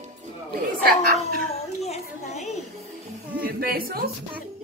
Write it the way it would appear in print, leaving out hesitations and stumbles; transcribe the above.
Oh, yes, nice. 10 pesos.